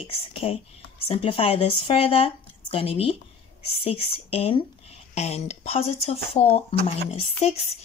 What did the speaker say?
Okay, simplify this further. It's going to be 6n, and positive 4 minus 6.